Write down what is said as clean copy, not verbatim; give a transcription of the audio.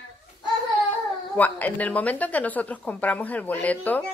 En el momento en que nosotros compramos el boleto,